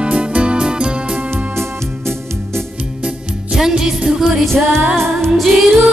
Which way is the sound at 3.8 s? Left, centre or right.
Centre.